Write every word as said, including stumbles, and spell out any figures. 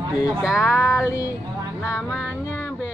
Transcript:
Dikali namanya.